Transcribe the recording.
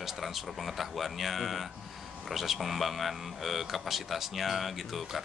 Transfer pengetahuannya, proses pengembangan kapasitasnya gitu.